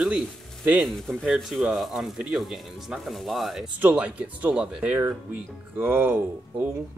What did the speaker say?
Really thin compared to on video games, not gonna lie. Still like it, still love it. There we go. Oh